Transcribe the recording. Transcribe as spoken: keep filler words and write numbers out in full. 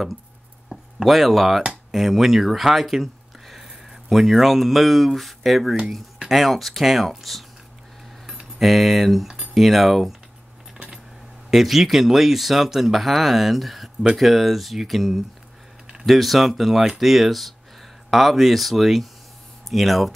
Weigh a lot, and when you're hiking, when you're on the move, every ounce counts. And, you know, if you can leave something behind because you can do something like this, obviously, you know,